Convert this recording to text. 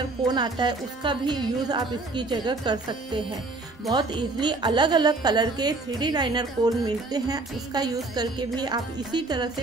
कोन आता है उसका भी यूज़ आप इसकी जगह कर सकते हैं। बहुत ईजिली अलग अलग कलर के 3D liner कोन मिलते हैं, उसका यूज़ करके भी आप इसी तरह से।